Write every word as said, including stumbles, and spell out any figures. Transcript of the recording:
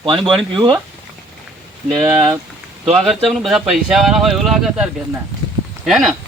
પાણી બોણી પીવું હો? એટલે તો આગળ તમને બધા પૈસા વાળા હોય એવું લાગે તાર ઘરના, હે ને?